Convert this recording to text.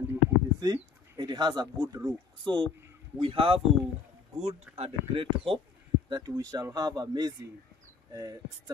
You could see it has a good look. So we have a good and great hope that we shall have amazing.